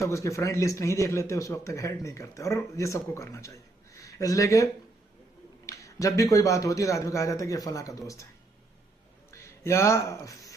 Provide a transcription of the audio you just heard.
तक उसकी friend list नहीं देख लेते उस वक्त तक ऐड नहीं करते। और ये सबको करना चाहिए, इसलिए कि जब भी कोई बात होती है तो आदमी कहा जाता है कि ये फलां का दोस्त है या।